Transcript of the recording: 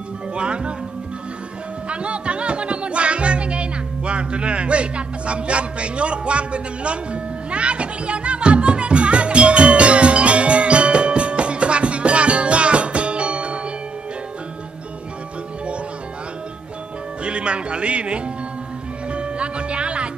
Kuang dah. Kanggo, kanggo, mun, mun. Kuang, sing gaé nah. Kuang, tenang. Wéh, sampian penyor kuang ben nem-nem. Nah, jeg liu nah, apa ben kuang, jeg. Tipat-tipat kuang. Itu pon abang. Ini 5 kali nih. Lagu tiang lajang.